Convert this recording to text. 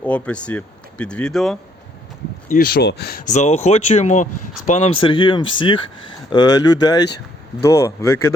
Описі під відео. І що? Заохочуємо з паном Сергієм всіх людей до викидання.